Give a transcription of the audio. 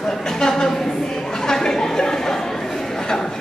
But.